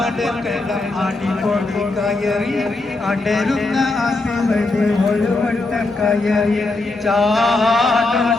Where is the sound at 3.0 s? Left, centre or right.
Centre.